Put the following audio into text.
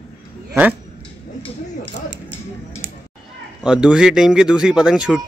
हैं? और दूसरी टीम की दूसरी पतंग छूट।